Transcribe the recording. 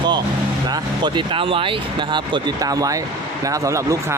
ก็นะกดติดตามไว้นะครับ กดติดตามไว้นะครับสำหรับลูกค้า